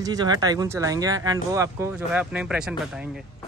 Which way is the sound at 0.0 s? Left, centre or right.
Centre.